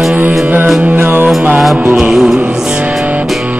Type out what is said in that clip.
Even know my blues.